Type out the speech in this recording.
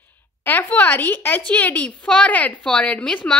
FOREHEAD forehead, forehead means.